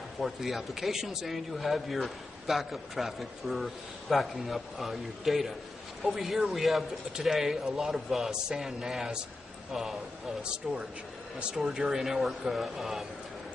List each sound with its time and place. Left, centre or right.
0.2 s speech: centre
10.4 s speech: centre